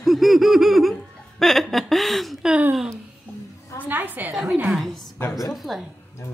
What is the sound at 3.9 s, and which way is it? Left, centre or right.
Speech, right.